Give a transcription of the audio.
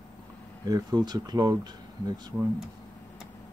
Air filter clogged. Next one.